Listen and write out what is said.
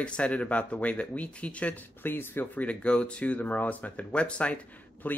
Excited about the way that we teach it. Please feel free to go to the Morales Method website.